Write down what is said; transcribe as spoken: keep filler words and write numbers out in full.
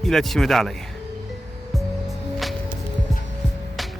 I lecimy dalej.